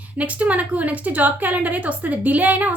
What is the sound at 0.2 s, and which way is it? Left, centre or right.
A woman's voice, right.